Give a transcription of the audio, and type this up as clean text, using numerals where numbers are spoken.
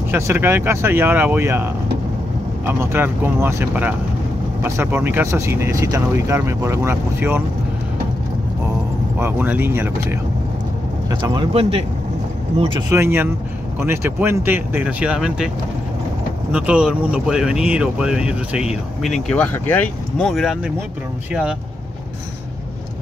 Ya cerca de casa, y ahora voy a mostrar cómo hacen para pasar por mi casa si necesitan ubicarme por alguna excursión o alguna línea, lo que sea. Ya estamos en el puente. Muchos sueñan con este puente. Desgraciadamente no todo el mundo puede venir o puede venir de seguido. Miren qué baja que hay, muy grande, muy pronunciada.